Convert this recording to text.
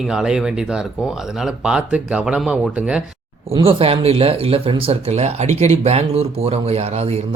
நீங்கள் அலைய வேண்டியதாக இருக்கும். அதனால் பார்த்து கவனமாக ஓட்டுங்க. உங்கள் ஃபேமிலியில் இல்லை ஃப்ரெண்ட்ஸ் சர்க்கிளில் அடிக்கடி பெங்களூர் போகிறவங்க யாராவது இருந்தால்.